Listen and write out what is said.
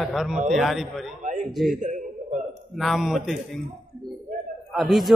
घर मोतिहारी पड़ी। जी। नाम मोती सिंह। अभी जो।